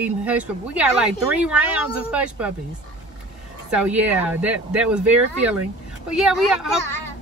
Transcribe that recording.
Eating hush puppies. We got like 3 rounds of hush puppies. So yeah, that was very filling. But yeah, we are.